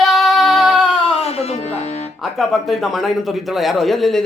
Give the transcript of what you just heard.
ಅಂತ ನುಗ್ಬಿಟ್ಟ. ಅಕ್ಕ ಪಕ್ಕದಲ್ಲಿ ನಮ್ಮ ಅಣ್ಣ ಇನ್ನೊಂದು ಇದ್ರಲ್ಲ ಯಾರೋ, ಎಲ್ಲಿ.